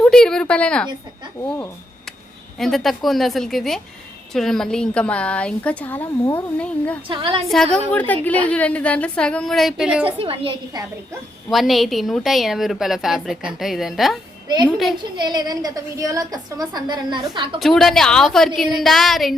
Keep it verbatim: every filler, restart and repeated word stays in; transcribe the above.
నూట ఇరవై రూపాయలేనా? Yes అక్క. ఓ, ఎంత తక్కువ ఉంది అసలుకి ఇది. చూడండి, మళ్ళీ ఇంకా మా ఇంకా చాలా మోర్ ఉన్నాయి ఇంకా. చాలా అంటే సగం కూడా తగ్గలేవు చూడండి, దాంట్లో సగం కూడా అయిపోయలేవు. ఇది వచ్చేసి one eighty fabric. One eighty, నూట ఎనభై రూపాయల ఫ్యాబ్రిక్ అంట ఇదంట. రేట్ మెన్షన్ చేయలేదని గత వీడియోలో కస్టమర్స్ అందరు అన్నారు. కాకపోతే చూడండి, ఆఫర్ కింద రెండు.